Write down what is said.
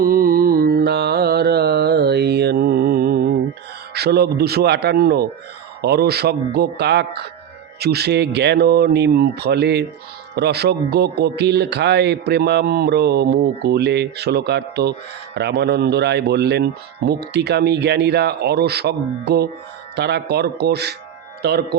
নারায়ণ। শ্লোক 258। অরসজ্ঞ কাক চুষে জ্ঞান নিম ফলে, রসজ্ঞ কোকিল খায় প্রেমাম্র মুকুলে। শ্লোকার্থ, রামানন্দ রায় বললেন, মুক্তিকামী জ্ঞানীরা অরসজ্ঞ, তারা কর্কশ তর্ক।